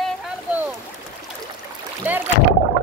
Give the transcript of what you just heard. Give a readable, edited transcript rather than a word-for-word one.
Es algo verde.